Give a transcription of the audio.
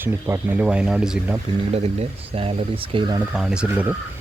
Department, Wayanad ജില്ല. പിന്നീട് അതിന്റെ സാലറി സ്കെയിലാണ് കാണിച്ചിട്ടുള്ളത്.